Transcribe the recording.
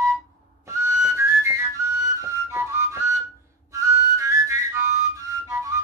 (no speech)